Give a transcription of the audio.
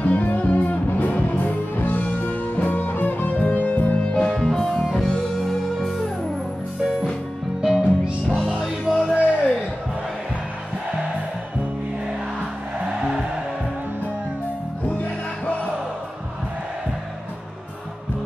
সবাই বলে খুঁজে দেখো।